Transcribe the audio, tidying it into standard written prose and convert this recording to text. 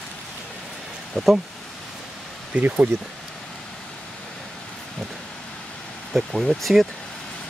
Потом переходит вот такой вот цвет.